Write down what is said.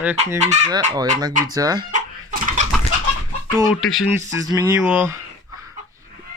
Jak nie widzę, o, jednak widzę. Tu tych się nic nie zmieniło.